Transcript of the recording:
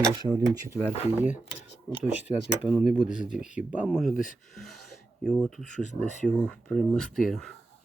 Ще один четвертий є. Ну, той четвертий, певно, не буде задів. Хіба може десь його тут щось десь його примостив.